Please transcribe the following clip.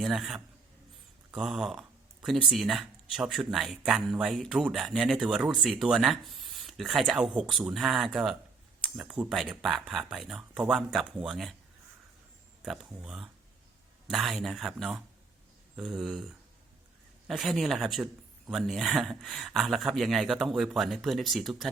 นะครับ ก็เพื่อน FC นะ ชอบชุดไหนกันไว้รูดอ่ะเนี่ยถือว่ารูด 4 ตัวนะ หรือใครจะเอา 605 ก็ แบบพูดไปเดี๋ยวปากพาไปเนาะเพราะว่ามันกลับหัวไง กลับหัว ได้นะครับเนาะ เออ แค่นี้แหละครับชุดวันนี้ เอาละครับยังไงก็ต้องอวยพรให้เพื่อน FC ทุกท่าน